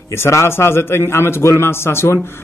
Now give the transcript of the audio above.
የ39 ዓመት ጎልማሳ ሲሆን።